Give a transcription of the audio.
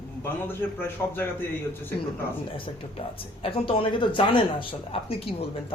বাংলাদেশের প্রায় সব জায়গাতে এই হচ্ছে সেক্টরটা আছে। সেক্টরটা আছে। এখন তো অনেকে তো জানে না আসলে, আপনি কি বলবেন?